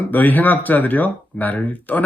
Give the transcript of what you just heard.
너희 행악자들이여 나를 떠나.